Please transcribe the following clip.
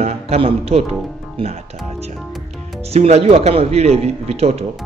Kama mtoto na ataacha. Si unajua kama vile vitoto.